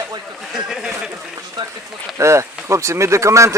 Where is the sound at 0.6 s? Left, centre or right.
Centre.